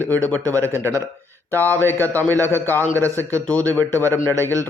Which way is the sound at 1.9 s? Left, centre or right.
Right.